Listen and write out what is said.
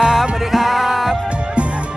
บสวัสดีครับ